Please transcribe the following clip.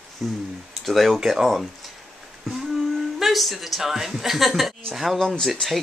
Do they all get on? Most of the time. So how long does it take